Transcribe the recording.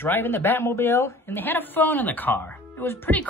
Driving the Batmobile, and they had a phone in the car. It was pretty